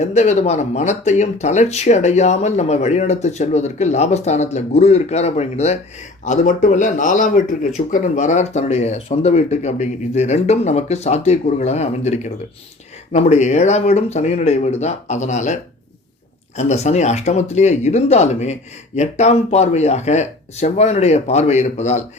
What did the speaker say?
எந்த விதமான மனத்தையும் தளர்ச்சி அடையாமல் நம்ம வழிநடத்தி செல்வதற்கு லாபஸ்தானத்தில் குரு இருக்கார் அப்படிங்கிறத. அது மட்டும் இல்லை, நாலாம் வீட்டிற்கு சுக்கிரன் வரார் தன்னுடைய சொந்த வீட்டுக்கு அப்படிங்கிற இது ரெண்டும் நமக்கு சாத்தியக்கூறுகளாக அமைந்திருக்கிறது. நம்முடைய ஏழாம் வீடும் சனியினுடைய வீடு தான். அதனால் அந்த சனி அஷ்டமத்திலேயே இருந்தாலுமே எட்டாம் பார்வையாக செவ்வாயினுடைய பார்வை இருப்பதால்.